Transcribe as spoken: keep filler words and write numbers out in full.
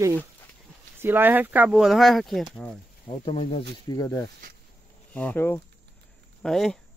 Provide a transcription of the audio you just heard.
Silagem vai ficar boa, não vai, Raquel? Vai. Olha o tamanho das espigas dessa. Ó. Show. Aí.